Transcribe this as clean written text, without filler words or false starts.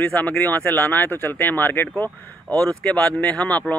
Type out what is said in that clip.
सामग्री वहाँ से लाना है, तो चलते हैं मार्केट को और उसके बाद में हम आप लोगों।